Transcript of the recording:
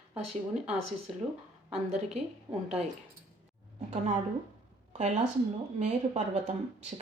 ఆ శివుని ఆశీస్సులు అందరికీ ఉంటాయి. ఒకనాడు కైలాసంలో మేరు పర్వతం.